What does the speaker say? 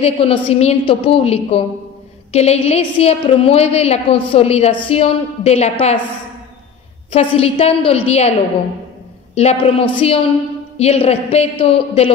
De conocimiento público que la Iglesia promueve la consolidación de la paz, facilitando el diálogo, la promoción y el respeto de los